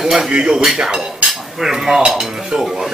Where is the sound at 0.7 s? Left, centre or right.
Right.